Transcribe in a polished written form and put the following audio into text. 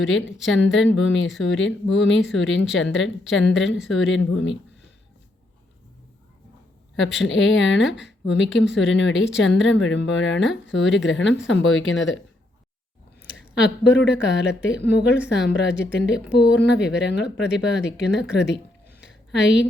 സൂര്യൻ, ചന്ദ്രൻ, ഭൂമി, സൂര്യൻ, ഭൂമി, സൂര്യൻ, ചന്ദ്രൻ, ചന്ദ്രൻ, സൂര്യൻ, ഭൂമി. ഓപ്ഷൻ എ ആണ്. ഭൂമിക്കും സൂര്യനും ഇടയിൽ ചന്ദ്രൻ വീഴുമ്പോഴാണ് സൂര്യഗ്രഹണം സംഭവിക്കുന്നത്. അക്ബറുടെ കാലത്തെ മുഗൾ സാമ്രാജ്യത്തിന്റെ പൂർണ്ണ വിവരങ്ങൾ പ്രതിപാദിക്കുന്ന കൃതി? ഐൻ.